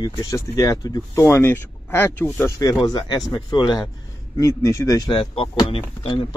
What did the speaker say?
És ezt így el tudjuk tolni, és hátsó utas fér hozzá, ezt meg föl lehet nyitni, és ide is lehet pakolni.